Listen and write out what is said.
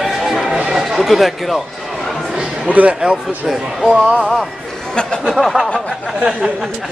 Look at that get up. Look at that outfit there. Oh.